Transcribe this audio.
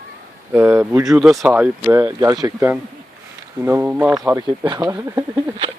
Vücuda sahip ve gerçekten inanılmaz hareketler var.